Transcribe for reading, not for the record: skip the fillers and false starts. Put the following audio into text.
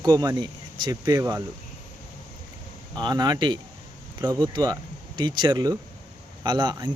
కోమని చెప్పేవాళ్ళు. ఆనాటి ప్రభుత్వ టీచర్లు అలా.